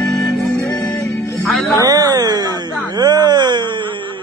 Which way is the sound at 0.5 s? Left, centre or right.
Left.